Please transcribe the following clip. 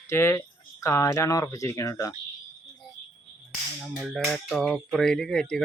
കാലാണ് ഉറപ്പിച്ചിരിക്കുന്നത് കേട്ടോ. നമ്മളുടെ ടോപ്പ് റെയിൽ കയറ്റി.